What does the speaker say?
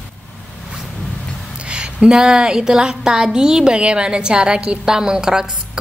Nah, itulah tadi bagaimana cara kita mengcross.